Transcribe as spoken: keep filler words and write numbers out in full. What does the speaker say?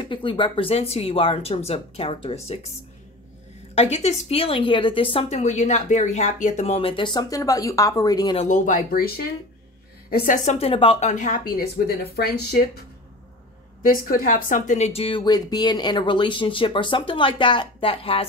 Typically represents who you are in terms of characteristics. I get this feeling here that there's something where you're not very happy at the moment. There's something about you operating in a low vibration. It says something about unhappiness within a friendship. This could have something to do with being in a relationship or something like that that has